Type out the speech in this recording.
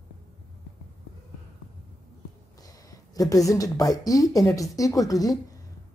Represented by E, and it is equal to the